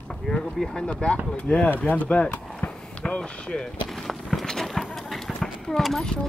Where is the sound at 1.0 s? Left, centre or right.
Left.